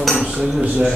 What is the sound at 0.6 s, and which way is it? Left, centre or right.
Speech, right.